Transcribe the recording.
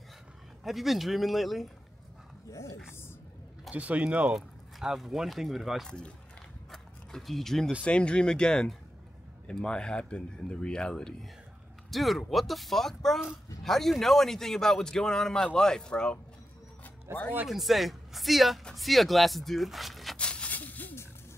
Have you been dreaming lately? Yes. Just so you know, I have one thing of advice for you. If you dream the same dream again, it might happen in the reality. Dude, what the fuck, bro? How do you know anything about what's going on in my life, bro? That's all I can say. See ya. See ya, glasses dude.